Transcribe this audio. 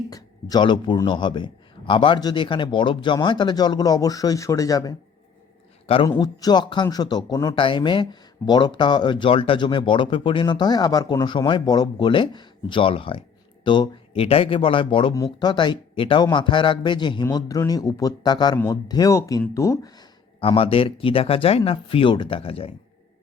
জলপূর্ণ হবে। আবার যদি এখানে বরফ জমা হয় তাহলে জলগুলো অবশ্যই সরে যাবে, কারণ উচ্চ অক্ষাংশ তো কোনো টাইমে জলটা জমে বরফে পরিণত হয়, আবার কোনো সময় বরফ গলে জল হয়। তো এটাকে বলা হয় বরফ মুক্ত। তাই এটাও মাথায় রাখবে যে হিমদ্রোণী উপত্যকার মধ্যেও কিন্তু আমাদের কি দেখা যায় না, ফিওর্ড দেখা যায়।